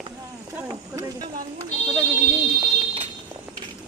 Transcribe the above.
কোথায় গেছিলি?